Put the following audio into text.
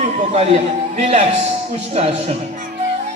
উপকারী। রিল্যাক্স, উষ্ট্রাসন।